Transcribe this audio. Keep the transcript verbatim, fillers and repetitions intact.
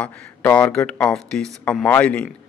target of this amylin.